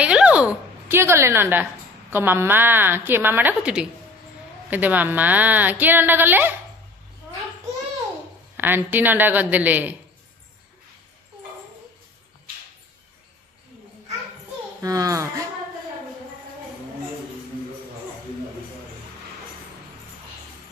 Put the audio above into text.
ହେଇଗଲୁ? କିଏ କଲେ ନଣ୍ଡା? କ ମାମା। କିଏ ମାମା ଡାକୁଛୁ ଟି? କେତେ ମାମା। କିଏ ନଣ୍ଡା କଲେ? ଆଣ୍ଟି ନଣ୍ଡା କରିଦେଲେ। ହଁ।